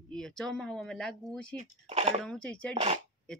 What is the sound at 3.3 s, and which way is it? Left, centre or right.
Speech, centre.